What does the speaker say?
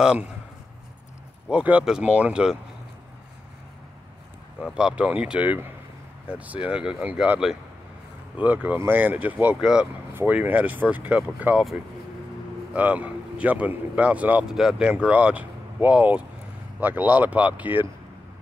Woke up this morning to, I popped on YouTube, had to see an ungodly look of a man that just woke up before he even had his first cup of coffee, jumping and bouncing off the goddamn garage walls like a lollipop kid.